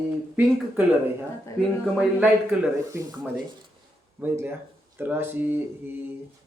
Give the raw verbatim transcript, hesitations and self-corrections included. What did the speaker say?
Pink colour आहे ह्या, pink मध्ये लाईट कलर आहे पिंक मध्ये, बघितल्या? तर अशी ही.